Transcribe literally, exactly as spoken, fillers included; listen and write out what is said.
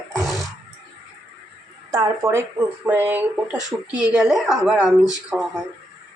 তারপরে মানে ওটা শুকিয়ে গেলে আবার আমিষ খাওয়া হয়।